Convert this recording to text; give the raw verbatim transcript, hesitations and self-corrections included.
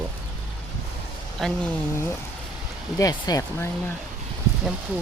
อันนี้ แดดแสบมากนะ น้ำพุ